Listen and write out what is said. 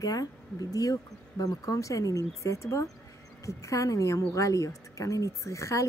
בדיוק במקום שאני נמצאת בו, כי כאן אני אמורה להיות, כאן אני צריכה להיות.